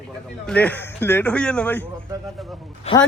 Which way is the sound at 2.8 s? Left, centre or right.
Centre.